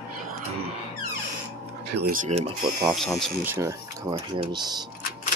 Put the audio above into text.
I'm too lazy to get my flip-flops on, so I'm just gonna come out here and just.